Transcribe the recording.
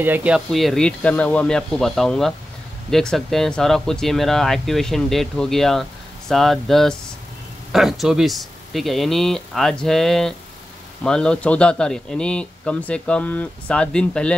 जाके आपको ये रीड करना हुआ मैं आपको बताऊंगा। देख सकते हैं सारा कुछ, ये मेरा एक्टिवेशन डेट हो गया 7/10/24, ठीक है, यानी आज है मान लो 14 तारीख, यानी कम से कम 7 दिन पहले।